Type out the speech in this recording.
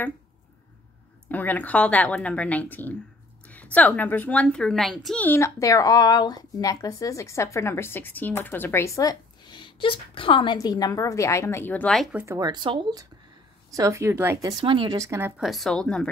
And we're going to call that one number 19. So numbers 1 through 19, they're all necklaces except for number 16, which was a bracelet. Just comment the number of the item that you would like with the word sold. So if you'd like this one, you're just going to put sold number